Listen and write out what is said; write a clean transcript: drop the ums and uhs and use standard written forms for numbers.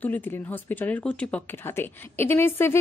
তুলে দিলেন হসপিটালের কর্তৃপক্ষের হাতে। এদিন এই সিভিক।